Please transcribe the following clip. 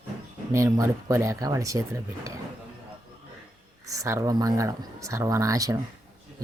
నేను మలుపుకోలేక వాళ్ళ చేతిలో పెట్టాను. సర్వమంగళం, సర్వనాశనం.